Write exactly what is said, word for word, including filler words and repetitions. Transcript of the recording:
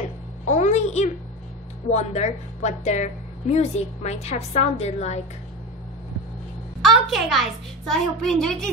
Only wonder what their music might have sounded like. Okay guys, so I hope you enjoyed this.